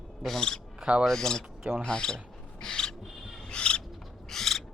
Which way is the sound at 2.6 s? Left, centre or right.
Centre.